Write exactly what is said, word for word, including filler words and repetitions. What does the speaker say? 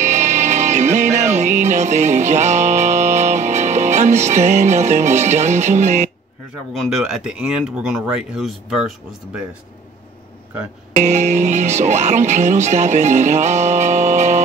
It may not mean nothing to y'all, but understand nothing was done for me. Here's how we're gonna do it. At the end, we're gonna rate whose verse was the best. Okay. So I don't plan on stopping at all.